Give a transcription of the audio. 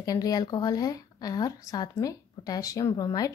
Secondary alcohol है और साथ में पोटेशियम ब्रोमाइड।